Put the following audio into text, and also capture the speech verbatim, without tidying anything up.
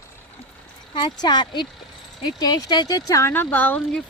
చా ఈ టేస్ట్ అయితే చాలా బాగుంది.